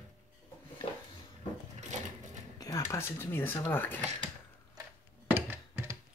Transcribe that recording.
Yeah, pass it to me, let's have a look.